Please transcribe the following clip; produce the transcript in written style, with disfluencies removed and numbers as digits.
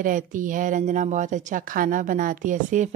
रहती है, रंजना बहुत अच्छा खाना बनाती है। सिर्फ।